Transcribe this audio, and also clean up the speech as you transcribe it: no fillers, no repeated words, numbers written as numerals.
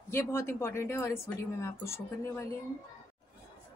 ये बहुत इंपॉर्टेंट है और इस वीडियो में मैं आपको शो करने वाली हूँ।